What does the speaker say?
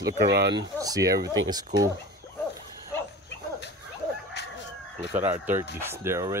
Look around, see everything is cool. Look at our turkeys. They're already